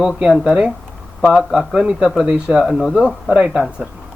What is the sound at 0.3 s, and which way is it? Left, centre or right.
Speech, centre.